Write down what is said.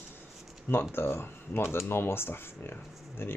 Not the normal stuff. Yeah. Anyway.